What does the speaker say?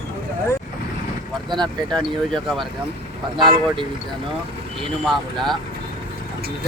వర్ధన్నపేట నియోజకవర్గం 14వ డివిజను ఏనుమాముల.